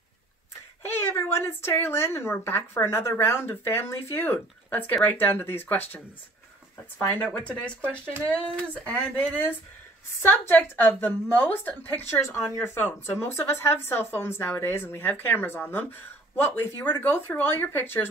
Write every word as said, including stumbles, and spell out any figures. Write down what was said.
Hey everyone, it's Terry Lynn, and we're back for another round of Family Feud. Let's get right down to these questions. Let's find out what today's question is, and it is subject of the most pictures on your phone. So most of us have cell phones nowadays, and we have cameras on them. What if you were to go through all your pictures,